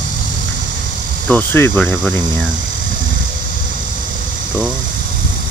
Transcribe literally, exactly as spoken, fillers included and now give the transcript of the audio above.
또 수입을 해버리면 또.